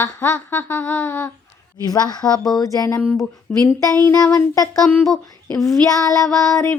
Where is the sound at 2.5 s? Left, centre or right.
Left.